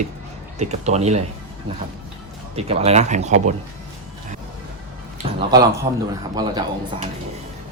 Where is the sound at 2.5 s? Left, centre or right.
Centre.